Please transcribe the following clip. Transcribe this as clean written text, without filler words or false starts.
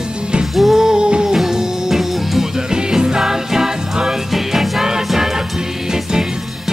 Oh, moeder.